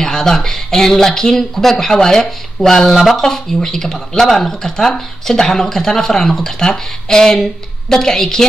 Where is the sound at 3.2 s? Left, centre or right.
Centre.